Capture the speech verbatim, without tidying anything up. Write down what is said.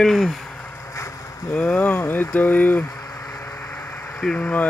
No, ito yung firma.